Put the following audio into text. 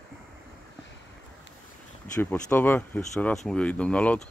Dzisiaj pocztowe, jeszcze raz mówię, idą na lot.